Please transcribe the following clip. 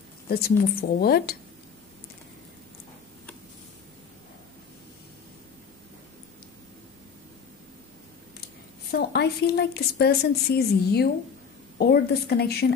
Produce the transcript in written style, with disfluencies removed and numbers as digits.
Let's move forward. So I feel like this person sees you or this connection